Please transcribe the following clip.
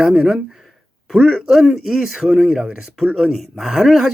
하면은 불언이 선응이라 그래서 불언이 말을 하지.